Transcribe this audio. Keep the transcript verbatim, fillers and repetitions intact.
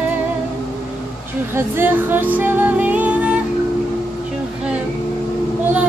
ჩუხაძე ხოსელალინა ჩუხე.